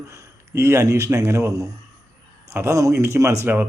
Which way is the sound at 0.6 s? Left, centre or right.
Right.